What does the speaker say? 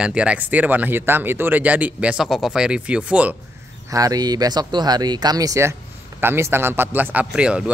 Ganti rack steer warna hitam itu udah jadi. Besok Kokofai review full. Hari besok tuh hari Kamis ya. Kamis tanggal 14 April.